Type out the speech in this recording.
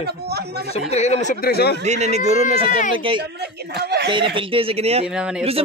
Soft drink, ino mo soft drinks oh. Di na ni guro na si Jamrek kay napildi sa kaniya. Di naman.